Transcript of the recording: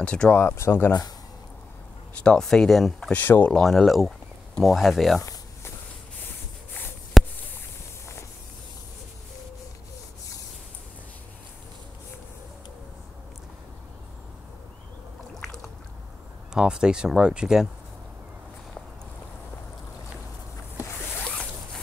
To dry up, so I'm going to start feeding the short line a little more heavier. Half decent roach again.